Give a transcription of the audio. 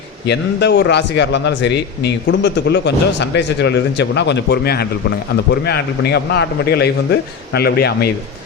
எந்த ஒரு ராசிக்காரராக இருந்தாலும் சரி, நீங்கள் குடும்பத்துக்குள்ளே கொஞ்சம் சண்டை சச்சரவுகள் இருந்துச்சு அப்படின்னா கொஞ்சம் பொறுமையாக ஹேண்டில் பண்ணுங்கள். அந்த பொறுமையாக ஹேண்டில் பண்ணிங்க அப்படின்னா ஆட்டோமேட்டிக்காக லைஃப் வந்து நல்லபடியாக அமையுது.